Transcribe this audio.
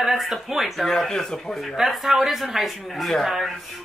That's the point, though. Yeah, I think that's the point, yeah. That's how it is in heist movies sometimes.